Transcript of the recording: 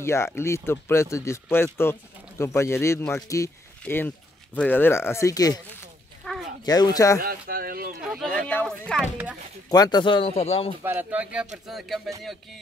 Ya listo, presto y dispuesto. Compañerismo aquí en Regadera. Así que hay mucha. ¿Cuántas horas nos tardamos? Para todas aquellas personas que han venido aquí.